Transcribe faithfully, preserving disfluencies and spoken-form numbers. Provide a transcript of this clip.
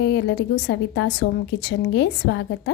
ಎಲ್ಲರಿಗೂ ಸವಿತಾ ಸೋಮ್ ಕಿಚನ್ಗೆ ಸ್ವಾಗತ.